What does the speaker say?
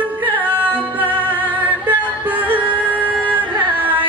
Kepada.